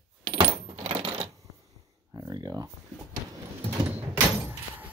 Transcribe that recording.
There we go.